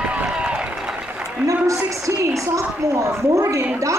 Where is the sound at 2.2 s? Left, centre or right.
Right.